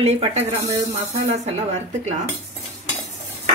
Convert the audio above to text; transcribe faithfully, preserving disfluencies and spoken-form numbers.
பட்டை கிராம்பு மசாலாஸ் எல்லாம் வறுத்துக்கலாம்.